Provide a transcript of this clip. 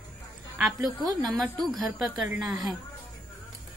आप लोग को नंबर 2 घर पर करना है।